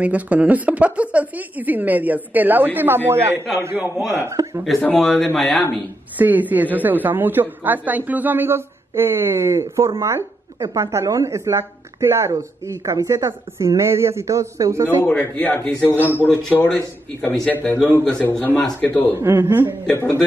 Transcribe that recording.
Amigos, con unos zapatos así y sin medias, que es la última moda. La última moda. Esta moda es de Miami. Sí, eso se usa mucho. Hasta incluso, amigos, formal, pantalón slack claros y camisetas sin medias y todo se usa así. No, porque aquí se usan puros chores y camisetas, es lo único que se usa más que todo. De pronto.